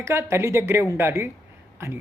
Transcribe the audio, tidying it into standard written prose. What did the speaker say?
తల్లి దగ్గరే ఉండాలి అని.